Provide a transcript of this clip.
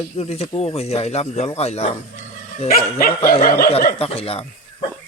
উঠেছে, খুব হয়েছে, আইলাম, জল খাইলাম, জল খাইলাম, কি আর কিতা খাইলাম।